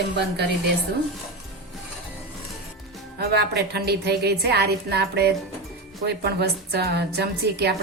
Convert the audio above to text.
બંધ કરી દેશું. હવે આપણે ઠંડી થઈ ગઈ છે. આ રીતના આપણે કોઈ પણ વસ્તુ ચમચી કે આપણે.